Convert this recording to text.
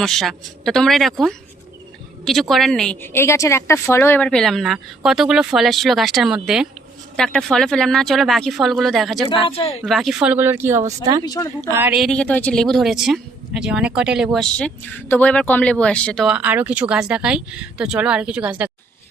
সমস্যা। তো তোমরাই দেখো, কিছু করার নেই। এই গাছের একটা ফলও এবার পেলাম না। কতগুলো ফল আসছিল গাছটার মধ্যে, তো একটা ফলও পেলাম না। চলো বাকি ফলগুলো দেখা যাক, বাকি ফলগুলোর কি অবস্থা। আর এইদিকে তো হচ্ছে লেবু ধরেছে, যে অনেক কটা লেবু আসছে, তবু এবার কম লেবু আসছে। তো আরও কিছু গাছ দেখাই, তো চলো আরও কিছু গাছ দেখাই।